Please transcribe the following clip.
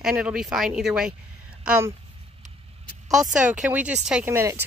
And it'll be fine either way. Also, can we just take a minute to